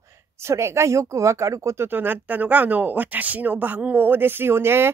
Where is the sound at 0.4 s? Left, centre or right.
Right.